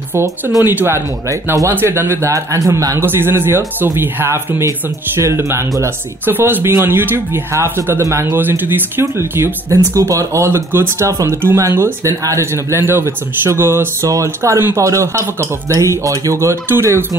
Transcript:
Before, so no need to add more, right? Now once we are done with that and the mango season is here, so we have to make some chilled mango lassi. So first, being on YouTube, we have to cut the mangoes into these cute little cubes, then scoop out all the good stuff from the two mangoes, then add it in a blender with some sugar, salt, cardamom powder, half a cup of dahi or yogurt, 2 tablespoons